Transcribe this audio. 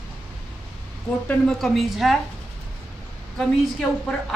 Cotton में कमीज है, कमीज के ऊपर।